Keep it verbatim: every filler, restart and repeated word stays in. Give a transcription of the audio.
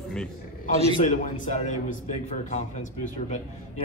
For me. Obviously, the win Saturday was big for a confidence booster, but you